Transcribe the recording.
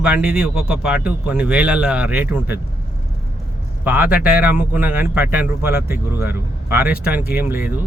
బండిది ఒక్కొక్క పార్టు కొన్ని వేల రేటు ఉంటుంది. పాత టైర్ అమ్ముకున్నా కానీ 12 రూపాయలు వస్తాయి గురుగారు. పారేయటానికి ఏం లేదు.